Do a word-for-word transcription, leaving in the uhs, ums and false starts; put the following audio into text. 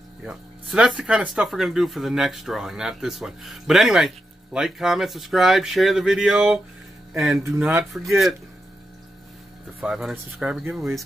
Yeah. So that's the kind of stuff we're gonna do for the next drawing, not this one. But anyway, like, comment, subscribe, share the video, and do not forget the five hundred subscriber giveaways.